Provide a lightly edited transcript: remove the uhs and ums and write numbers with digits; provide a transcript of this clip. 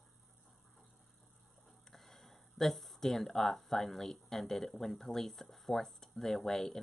The standoff finally ended when police forced their way